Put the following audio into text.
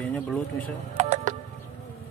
Kayaknya belut misal.